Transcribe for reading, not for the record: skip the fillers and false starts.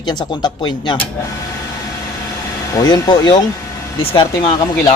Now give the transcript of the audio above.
Yan sa contact point niya. O yun po yung diskarte mga kamukil.